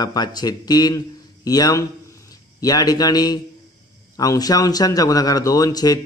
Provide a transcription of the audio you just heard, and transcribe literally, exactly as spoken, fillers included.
पाच छेद तीन यम. या ठिकाणी अंशांशांचा गुणाकार दोन छेद.